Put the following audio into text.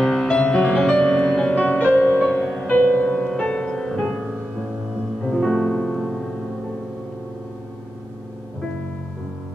(no speech)